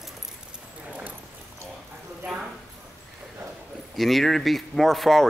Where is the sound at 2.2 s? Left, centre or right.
Centre.